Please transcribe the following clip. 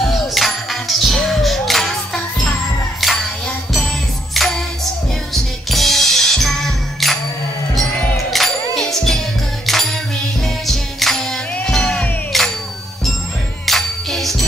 It's bigger than religion, hip hop. It's